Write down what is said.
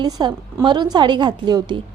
मरून साडी घातली होती.